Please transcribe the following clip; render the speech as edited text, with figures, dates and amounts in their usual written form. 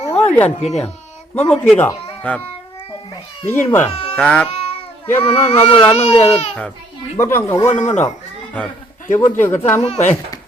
อ้ยเรียนผิดเนี่ยมันบ่ผิดหรอก ครับ ได้ยินบ่ล่ะ ครับ เรียนมานอนมาบ่หลับมันเรียน ครับ บ่ต้องกังวลนำมันดอก ครับ เดี๋ยวบ่เจอก็ตามมึงไป